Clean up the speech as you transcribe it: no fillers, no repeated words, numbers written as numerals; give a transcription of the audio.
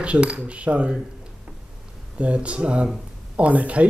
Pictures will show that on occasion.